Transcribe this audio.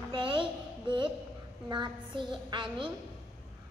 They did not see any.